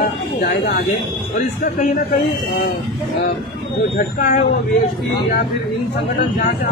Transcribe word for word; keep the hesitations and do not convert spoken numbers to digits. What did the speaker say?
जाएगा आगे और इसका कहीं ना कहीं अ, अ, जो झटका है वो V H P या फिर इन संगठन जहाँ से।